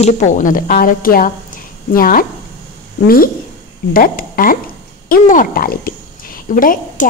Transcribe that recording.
പോകുന്നത് ആരൊക്കെയാ? ഞാൻ, me, death and immortality. ഇവിടെ.